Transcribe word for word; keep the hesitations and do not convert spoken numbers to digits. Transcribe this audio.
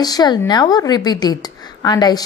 Shall never repeat it, and I.